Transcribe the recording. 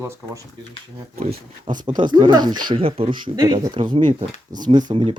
Ласка, ваше прізвище, ім'я, по батькові. Тобто, господа стверджують, що я порушую Дивіться. порядок, розумієте? Смисл мені.